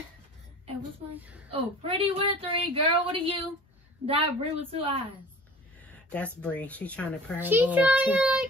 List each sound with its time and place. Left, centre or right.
1.1 s a child's voice: centre
1.5 s a woman's voice: centre
5.8 s speech: centre
7.3 s a child's voice: centre